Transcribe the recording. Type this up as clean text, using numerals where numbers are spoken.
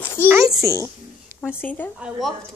I see. Want to see them? I walked.